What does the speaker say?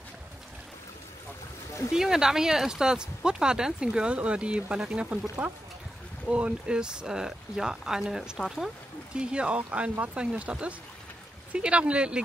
Die junge Dame hier ist das Budva Dancing Girl oder die Ballerina von Budva und ist ja eine Statue, die hier auch ein Wahrzeichen der Stadt ist. Sie geht auf eine